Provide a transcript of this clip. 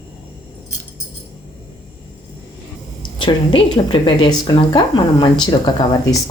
చూడండి, ఇట్లా ప్రిపేర్ చేసుకున్నాక మనం మంచిది ఒక కవర్ తీసుకు.